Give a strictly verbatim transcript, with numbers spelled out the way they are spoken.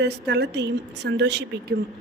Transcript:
ஸ்தலத்தையும் சந்தோஷிப்பிக்கும்.